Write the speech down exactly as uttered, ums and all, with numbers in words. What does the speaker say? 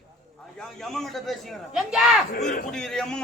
யமங்கிட்ட பேசிக்கிறேன். எங்க? உயிர் குடிக்கிற யமங்க.